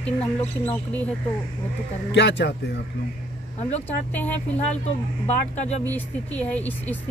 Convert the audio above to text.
लेकिन हम लोग की नौकरी है तो वो तो करना। क्या चाहते हैं आप लोग? हम लोग चाहते हैं फिलहाल तो बाढ़ का जो अभी स्थिति है, इस स्थिति।